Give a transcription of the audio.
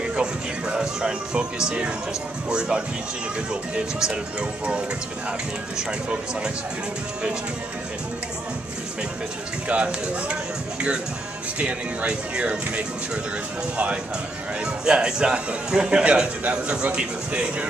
A couple deep breaths, try and focus in and just worry about each individual pitch instead of the overall what's been happening. Just try and focus on executing each pitch and just make pitches. Gotcha. You're standing right here making sure there isn't a pie coming, right? Yeah, exactly. Gotcha. That was a rookie mistake.